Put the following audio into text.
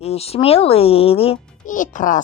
І сміливі, і красиві.